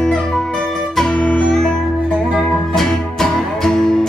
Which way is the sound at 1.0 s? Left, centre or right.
Left.